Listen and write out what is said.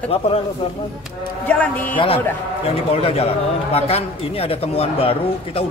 Laporan Jalan di Polda. Yang di Polda jalan. Bahkan ini ada temuan baru, kita.